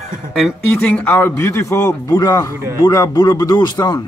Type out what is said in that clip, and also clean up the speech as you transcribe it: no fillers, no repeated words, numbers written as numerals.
And eating our beautiful Buddha, Buddha, Borobudur stone.